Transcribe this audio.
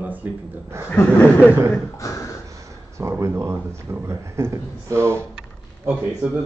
Not sleeping that much. Sorry, we're not either, so don't worry. So, okay, so.